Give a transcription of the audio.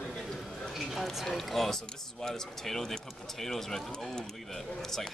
That's really good. Oh, so this is why this potato, they put potatoes right there. Oh, look at that. It's like